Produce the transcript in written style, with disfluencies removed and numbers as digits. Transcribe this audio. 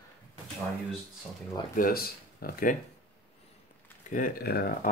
which I used something like this. Okay.